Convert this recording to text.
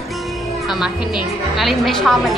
เอามาขึ้นเองนารินไม่ชอบอันนี้